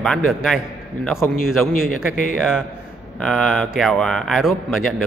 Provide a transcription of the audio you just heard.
Bán được ngay, nó không như giống như những các cái kèo airdrop mà nhận được.